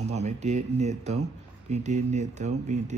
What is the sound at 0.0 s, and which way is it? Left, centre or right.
Speech, right.